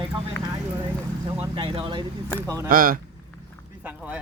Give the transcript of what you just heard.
เข้าไปหาอยู่อะไรเนี่ยแถวงอนไก่แถวอะไรที่พี่ซื้อเขานะ เออ พี่สั่งเขาไว้